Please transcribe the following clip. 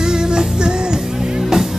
Even think.